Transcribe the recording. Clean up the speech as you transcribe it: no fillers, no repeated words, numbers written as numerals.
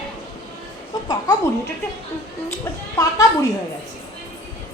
ও পাকা বুড়ি, এটা একটা পাকা বুড়ি হয়ে গেছে।